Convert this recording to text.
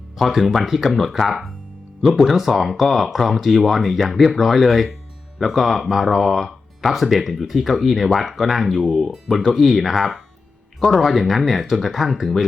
พอถึงวันที่กำหนดครับ หลวงปู่ทั้งสองก็ครองจีวรเนี่ยอย่างเรียบร้อยเลย แล้วก็มารอรับเสด็จอยู่ที่เก้าอี้ในวัดก็นั่งอยู่บนเก้าอี้นะครับ ก็รออย่างนั้นเนี่ยจนกระทั่งถึงเว